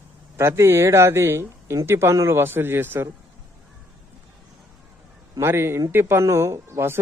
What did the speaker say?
ప్రతి ఏడాది ఇంటి పన్నులు వసూలు చేస్తారు. మరి ఇంటి పన్ను వసూలు.